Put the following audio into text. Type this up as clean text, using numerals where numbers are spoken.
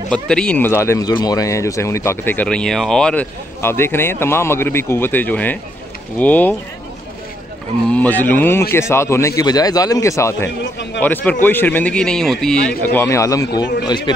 बदतरीन मज़ालिम ज़ुल्म हो रहे हैं जो सहूनी ताकतें कर रही हैं। और आप देख रहे हैं तमाम मगरबी कुव्वतें जो हैं वो मज़लूम के साथ होने की बजाय ज़ालिम के साथ हैं और इस पर कोई शर्मिंदगी नहीं होती अक़वाम आलम को, और इस पर।